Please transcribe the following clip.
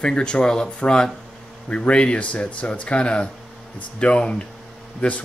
Finger choil up front, we radius it, so it's kind of, it's domed this